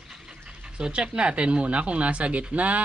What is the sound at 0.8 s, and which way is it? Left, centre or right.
Speech, right.